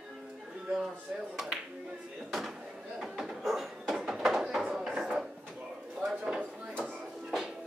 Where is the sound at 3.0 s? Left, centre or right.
Centre.